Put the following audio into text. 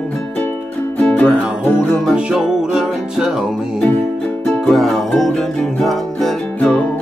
Grab hold of my shoulder and tell me, grab hold and do not let go.